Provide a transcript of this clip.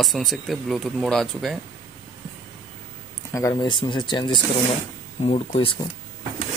सुन सकते हैं Bluetooth mode आ चुका है। अगर मैं इसमें से चेंजेस करूँगा मोड को इसको।